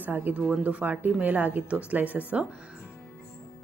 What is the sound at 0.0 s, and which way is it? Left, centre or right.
A woman's voice, right.